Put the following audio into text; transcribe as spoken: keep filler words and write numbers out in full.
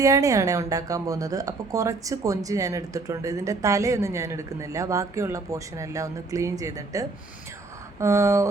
ബിരിയാണിയാണ് ഉണ്ടാക്കാൻ പോകുന്നത്. അപ്പോൾ കുറച്ച് കൊഞ്ച് ഞാൻ എടുത്തിട്ടുണ്ട്. ഇതിന്റെ തലയൊന്നും ഞാൻ എടുക്കുന്നില്ല. ബാക്കിയുള്ള പോർഷനെല്ലാം ഒന്ന് ക്ലീൻ ചെയ്തിട്ട്.